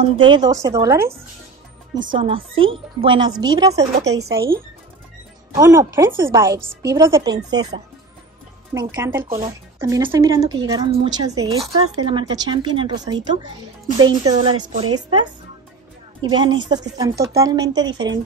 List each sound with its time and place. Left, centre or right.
0.2 s speech: centre
2.1 s speech: centre
5.6 s speech: centre
9.2 s speech: right